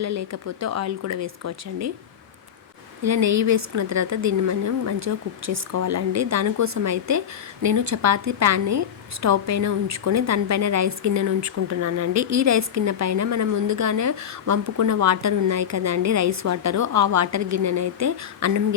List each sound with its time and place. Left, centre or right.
0.0 s a woman's voice: right
3.0 s a woman's voice: right